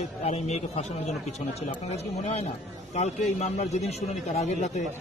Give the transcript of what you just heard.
আর এই মেয়েকে ফাঁসানোর জন্য পিছনে ছিল। আপনার কাছে কি মনে হয় না কালকে এই মামলার যেদিন শুনানি তার আগের রাতে?